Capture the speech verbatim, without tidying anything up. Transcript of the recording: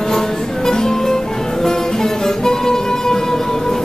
(no speech)